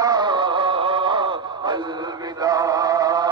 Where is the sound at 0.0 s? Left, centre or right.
Centre.